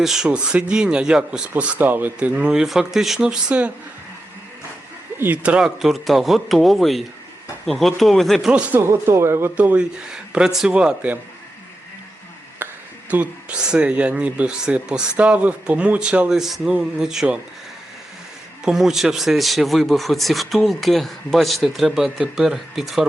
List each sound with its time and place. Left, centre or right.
0.0 s speech: centre
5.1 s speech: right
5.4 s speech: centre
8.5 s speech: centre
8.8 s speech: right
9.6 s speech: centre
12.6 s a sound: right
13.1 s speech: centre
18.6 s speech: centre